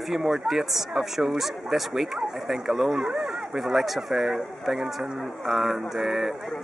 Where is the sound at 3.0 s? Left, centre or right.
Right.